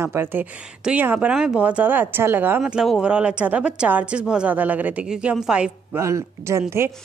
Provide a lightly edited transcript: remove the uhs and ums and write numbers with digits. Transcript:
पर थे। तो यहाँ पर हमें बहुत ज़्यादा अच्छा लगा, मतलब ओवरऑल अच्छा था, बट चार्जेस बहुत ज़्यादा लग रहे थे क्योंकि हम 5 जन थे।